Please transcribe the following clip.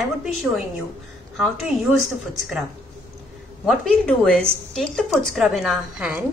I would be showing you how to use the FootScrub. What we'll do is take the FootScrub in our hand.